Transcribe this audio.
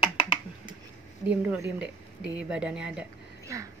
Diem dulu, diem deh. Di badannya ada. Ya.